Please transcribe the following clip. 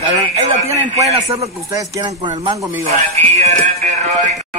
Ahí la tienen, pueden hacer lo que ustedes quieran con el mango, amigos.